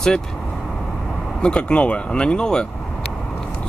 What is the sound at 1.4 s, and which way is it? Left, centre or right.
Speech, centre.